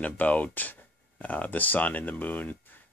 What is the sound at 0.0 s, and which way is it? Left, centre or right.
Speech, left.